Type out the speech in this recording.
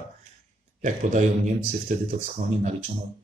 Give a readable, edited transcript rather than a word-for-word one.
Jak podają Niemcy, wtedy to w schronie naliczono